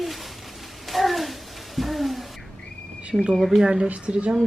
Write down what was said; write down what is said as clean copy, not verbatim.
Şimdi dolabı yerleştireceğim.